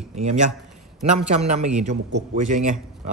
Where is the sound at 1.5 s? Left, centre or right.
Right.